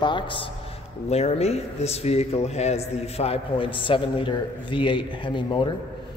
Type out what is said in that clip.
Box, Laramie. This vehicle has the 5.7 liter V8 Hemi motor.